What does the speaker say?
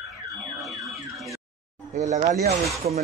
ये लगा लिया, अब इसको मैं।